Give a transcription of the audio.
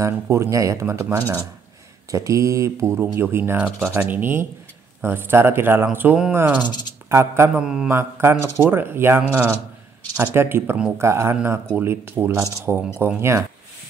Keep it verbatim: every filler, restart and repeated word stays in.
Furnya ya teman-teman. Nah, jadi burung Yuhina bahan ini secara tidak langsung akan memakan fur yang ada di permukaan kulit ulat hongkongnya.